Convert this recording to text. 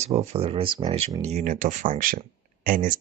For the risk management unit of function and is